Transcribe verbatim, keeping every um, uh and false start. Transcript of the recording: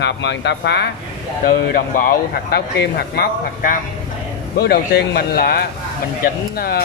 Hợp mà người ta phá từ đồng bộ hạt táo kim, hạt móc, hạt cam. Bước đầu tiên mình là mình chỉnh.